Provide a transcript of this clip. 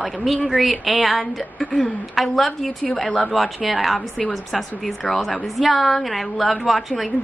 Like a meet and greet, and I loved YouTube. I loved watching it. I obviously was obsessed with these girls. I was young and I loved watching like the